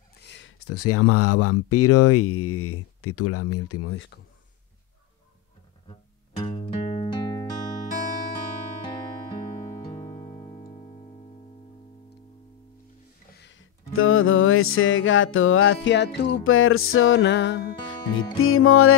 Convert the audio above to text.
Esto se llama Vampiro y titula mi último disco. Todo ese gato hacia tu persona, mi timo de